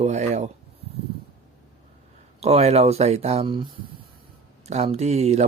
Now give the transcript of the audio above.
URL ก็ให้เราใส่ตามที่ระ